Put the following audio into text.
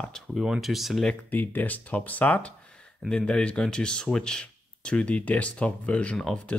We want to select the desktop site, and then that is going to switch to the desktop version of